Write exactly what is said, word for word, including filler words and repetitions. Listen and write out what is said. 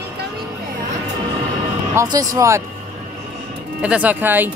I'll just right. If that's okay.